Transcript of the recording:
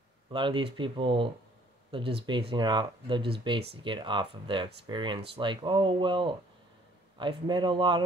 A lot of these people, they're just basing it off of their experience. Like, oh, well, I've met a lot